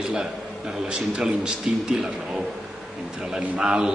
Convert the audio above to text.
És la relació entre l'instint i la raó, entre l'animal.